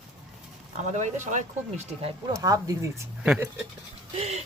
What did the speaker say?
আমাদের বাড়িতে সবাই খুব মিষ্টি খায়, পুরো হাফ দিয়ে দিয়েছি।